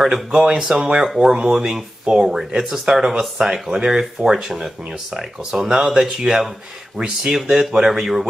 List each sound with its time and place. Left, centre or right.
0.0 s speech: centre